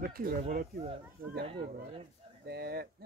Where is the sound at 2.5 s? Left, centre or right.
Right.